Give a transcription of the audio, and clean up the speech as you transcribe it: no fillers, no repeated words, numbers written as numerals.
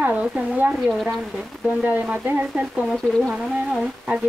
Se muda a Río Grande, donde además de ejercer como cirujano menor, aquí.